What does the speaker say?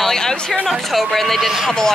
Like, I was here in October and they didn't have a lot.